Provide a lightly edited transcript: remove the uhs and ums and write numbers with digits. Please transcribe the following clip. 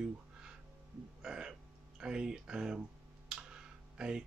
A